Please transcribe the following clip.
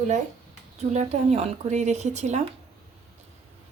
চুলাটা আমি অন করেই রেখেছিলাম।